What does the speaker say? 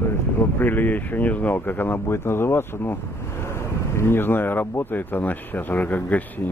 В апреле я еще не знал, как она будет называться, но не знаю, работает она сейчас уже как гостиница.